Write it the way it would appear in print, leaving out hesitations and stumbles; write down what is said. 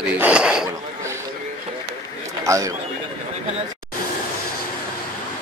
Y bueno, adeu.